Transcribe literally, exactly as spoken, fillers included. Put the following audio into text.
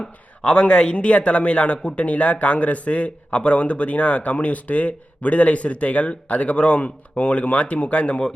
அவங்க இந்தியா தலைமையிலான கூட்டணியில் காங்கிரஸு, அப்புறம் வந்து பார்த்திங்கன்னா கம்யூனிஸ்ட்டு, விடுதலை சிறுத்தைகள், அதுக்கப்புறம் உங்களுக்கு மதிமுக, இந்த.